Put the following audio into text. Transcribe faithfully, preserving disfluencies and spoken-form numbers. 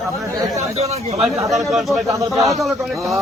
সবাই হাতাল করেন, সবাই হাতাল করেন।